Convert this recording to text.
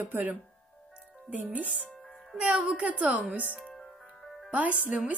Yaparım demiş ve avukat olmuş. Başlamış.